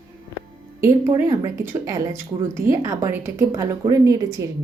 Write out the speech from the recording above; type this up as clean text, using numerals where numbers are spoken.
এরপরে আমরা কিছু এলাচ গুঁড়ো দিয়ে আবার এটাকে ভালো করে নেড়ে চেড়ে।